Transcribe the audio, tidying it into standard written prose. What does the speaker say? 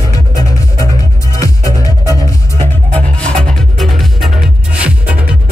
(no speech)